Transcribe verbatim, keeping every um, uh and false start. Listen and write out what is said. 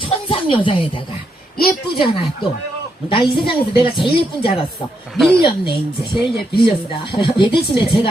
천상 여자에다가 예쁘잖아 또. 나 이 세상에서 내가 제일 예쁜 줄 알았어. 밀렸네 이제. 제일 예쁘십니다. 밀렸어. 얘 대신에 제가.